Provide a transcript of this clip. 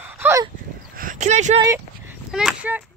Hi. Can I try it? Can I try?